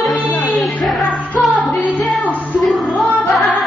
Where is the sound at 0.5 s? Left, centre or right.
Centre.